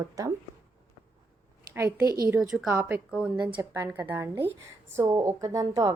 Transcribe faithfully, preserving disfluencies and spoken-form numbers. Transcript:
మొత్తం. అయితే ఈరోజు కాపు ఎక్కువ ఉందని చెప్పాను కదా అండి. సో ఒకదాంతో.